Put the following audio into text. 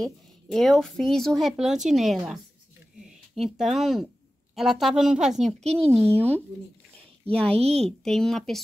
Eu fiz o replante nela. Então, ela tava num vasinho pequenininho. E aí, tem uma pessoa.